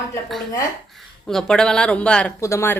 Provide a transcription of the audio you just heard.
போடுங்க. உங்கள் புடவெல்லாம் ரொம்ப அற்புதமாக.